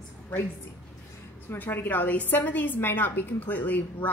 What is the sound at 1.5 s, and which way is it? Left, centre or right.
A woman's voice, left.